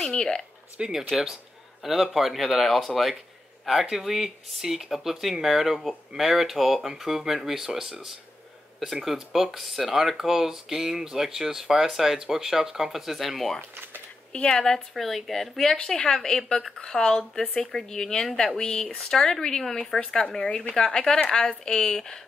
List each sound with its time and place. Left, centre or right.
0.1 s speech: centre
0.7 s speech: centre
1.8 s speech: centre
14.3 s speech: centre